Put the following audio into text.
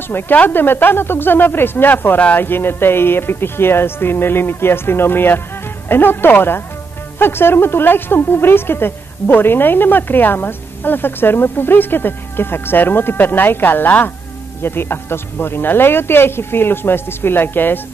Και άντε μετά να τον ξαναβρεις. Μια φορά γίνεται η επιτυχία στην ελληνική αστυνομία. Ενώ τώρα θα ξέρουμε τουλάχιστον πού βρίσκεται. Μπορεί να είναι μακριά μας, αλλά θα ξέρουμε πού βρίσκεται και θα ξέρουμε ότι περνάει καλά. Γιατί αυτός μπορεί να λέει ότι έχει φίλους μέσα στις φυλακές.